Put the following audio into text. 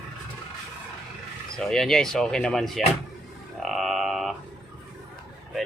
So ayan guys, okay naman siya.